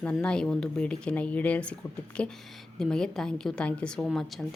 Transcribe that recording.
ನನ್ನ ಈ ಒಂದು ಬೇಡಿಕೆನ ಈಡೇರಿಸಿಕೊಟ್ಟಿದ್ದಕ್ಕೆ ನಿಮಗೆ thank you, thank you so much ಅಂತ.